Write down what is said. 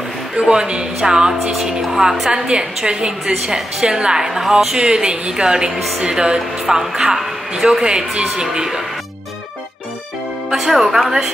如果你想要寄行李的话，3点 check in 之前先来，然后去领一个临时的房卡，你就可以寄行李了。而且我刚刚在。